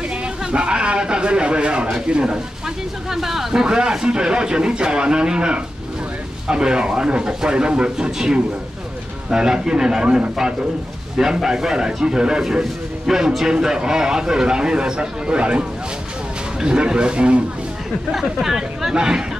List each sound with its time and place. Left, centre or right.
0.2 s a sound: right
1.9 s speech: right
3.1 s speech: centre
3.6 s speech: right
11.1 s speech: centre
13.1 s speech: centre
13.4 s speech: centre
18.1 s speech: centre